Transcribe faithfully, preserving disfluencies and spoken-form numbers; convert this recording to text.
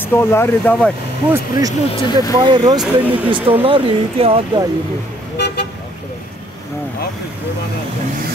Сто лари давай. Пусть пришлют тебе твои родственники сто лари, и ты отдай ему.